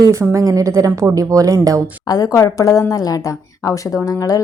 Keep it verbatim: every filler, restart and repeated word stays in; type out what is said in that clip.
ലീഫുമ്പോൾ ഇങ്ങനെ ഒരു തരം പൊടി പോലെ ഉണ്ടാവും. അത് കുഴപ്പമുള്ളതൊന്നല്ല കേട്ടോ. ഔഷധ ഗുണങ്ങൾ.